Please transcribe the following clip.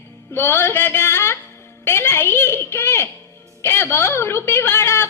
બોલ ગગા, પેલા ઈ કે બહુ રૂપી વાળા.